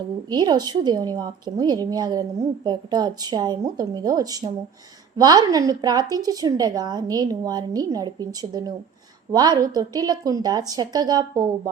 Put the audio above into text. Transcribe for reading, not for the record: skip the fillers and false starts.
ఈరోజు దేవుని వాక్యము యిర్మీయా గ్రంథము 31వ అధ్యాయము 9వ వచనము. వారు నన్ను ప్రార్థించుచుండగా నేను వారిని నడిపించుదును. వారు తొట్టిల్లకుండా చక్కగా పోవు.